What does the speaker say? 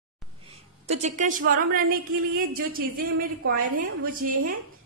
तो chicken shawarma बनाने के लिए जो चीज़ें हमें रिक्वायर हैं वो ये हैं।